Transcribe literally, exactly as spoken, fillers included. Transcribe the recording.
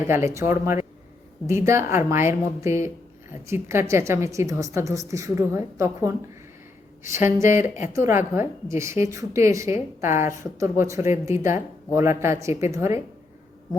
গালে চড় মারে। দিদা আর মায়ের মধ্যে চিৎকার, চেঁচামেচি, ধস্তাধস্তি শুরু হয়। তখন সঞ্জয়ের এত রাগ হয় যে সে ছুটে এসে তার সত্তর বছরের দিদার গলাটা চেপে ধরে।